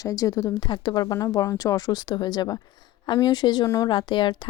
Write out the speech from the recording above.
যেহেতু তুমি থাকতে পারবে না, বরঞ্চ অসুস্থ হয়ে যাবা। আমিও সেজন্য রাতে আর।